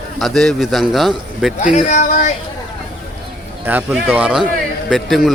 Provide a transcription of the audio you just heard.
అదేవిధంగా బెట్టింగ్ యాప్ల ద్వారా బెట్టింగ్.